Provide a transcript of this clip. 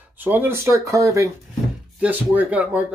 So I'm going to start carving this where I got it marked.